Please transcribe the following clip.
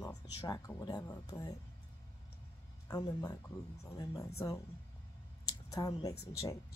Off the track or whatever, but I'm in my groove. I'm in my zone. Time to make some change.